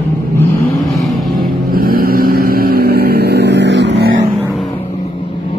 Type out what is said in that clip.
(no speech)